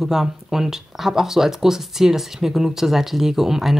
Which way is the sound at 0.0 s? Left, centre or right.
Centre.